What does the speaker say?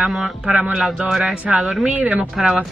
Paramos las 2 horas esas a dormir, hemos parado a